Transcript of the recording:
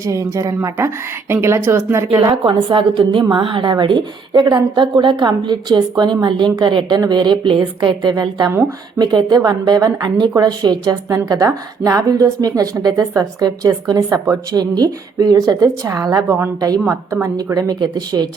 చేయించారనమాట. ఇంక ఇలా చూస్తున్నారు, ఇలా కొనసాగుతుంది మా హడావడి. ఇక్కడంతా కూడా కంప్లీట్ చేసుకొని మళ్ళీ ఇంకా రిటర్న్ వేరే ప్లేస్కి అయితే వెళ్తాము. మీకైతే one by one అన్నీ కూడా షేర్ చేస్తున్నాను కదా. నా వీడియోస్ మీకు నచ్చినట్టయితే సబ్స్క్రైబ్ చేసుకొని సపోర్ట్ చేయండి. వీడియోస్ అయితే చాలా బాగుంటాయి. మొత్తం అన్నీ కూడా మీకైతే షేర్.